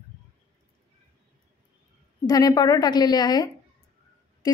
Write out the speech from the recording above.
धने पावडर टाकलेले आहे. ती.